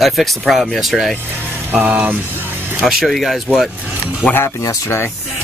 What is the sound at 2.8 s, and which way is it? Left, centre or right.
Speech, centre.